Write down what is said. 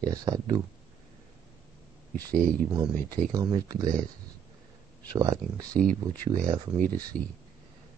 Yes, I do. You said you want me to take on Mr. Glasses so I can see what you have for me to see.